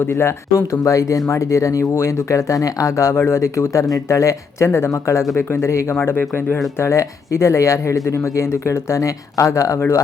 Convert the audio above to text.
Room ತುಂಬಾ ಇದೇನು ಮಾಡಿದ್ದೀರಾ ನೀವು ಎಂದು ಕೇಳ್ತಾನೆ. ಆಗ ಅವಳು ಅದಕ್ಕೆ ಉತ್ತರ ನೀಡ್ತಾಳೆ. ಚಂದದ ಮಕ್ಕಳಾಗಬೇಕು ಎಂದರೆ ಹೀಗೆ ಮಾಡಬೇಕು ಎಂದು ಹೇಳುತ್ತಾಳೆ. ಇದೆಲ್ಲ ಯಾರು ಹೇಳಿದ್ದು ನಿಮಗೆ ಎಂದು ಕೇಳುತ್ತಾನೆ. ಆಗ ಅವಳು.